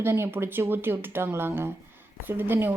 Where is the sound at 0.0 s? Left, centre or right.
Right.